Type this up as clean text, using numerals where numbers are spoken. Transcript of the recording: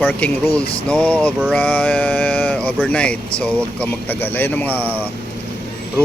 Parking rules, no overnight. So huwag ka magtagal. Ayan ang mga